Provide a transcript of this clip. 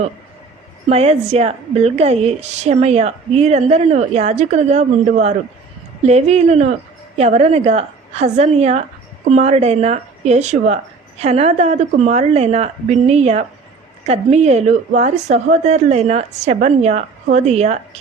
మయజ్యా, బిల్గయి, షెమయా వీరందరును యాజకులుగా ఉండువారు. లేవీయులను ఎవరనగా హజన్యా కుమారుడైన యేషూవ, హెనాదాదు కుమారులైన బిన్నూయి, కద్మీయేలు, వారి సహోదరులైన షెబన్యా, హోదీయా,